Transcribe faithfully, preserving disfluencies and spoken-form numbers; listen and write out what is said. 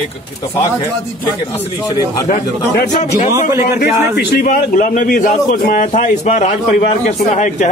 एक इत्तेफाक है, लेकिन असली श्रेय भारतीय जनता। डॉक्टर साहब, युवाओं को लेकर क्या पिछली बार गुलाम नबी आजाद को आजमाया था, इस बार राज परिवार के सुना है एक।